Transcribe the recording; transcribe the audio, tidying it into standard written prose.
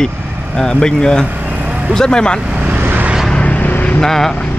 Mình cũng rất may mắn là.